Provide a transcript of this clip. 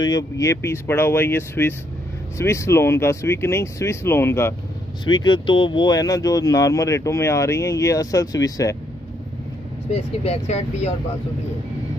ये पीस पड़ा हुआ है, ये स्विस लोन का, स्विक नहीं स्विस लोन का। स्विक तो वो है ना जो नॉर्मल रेटों में आ रही हैं, ये असल स्विस है। इसमें इसकी बैक साइड भी है और बाजू भी है।